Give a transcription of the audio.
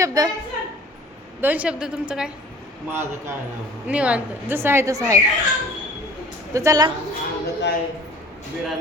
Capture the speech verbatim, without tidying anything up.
शब्द, दोन शब्द तुमचं काय? माझं काय नाही. निवांत, जसं आहे तसं आहे. तर चला. आणलं काय बिराणी.